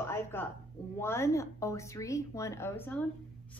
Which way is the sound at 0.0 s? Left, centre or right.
Centre.